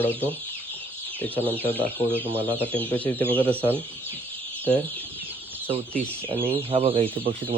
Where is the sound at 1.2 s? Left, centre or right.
Centre.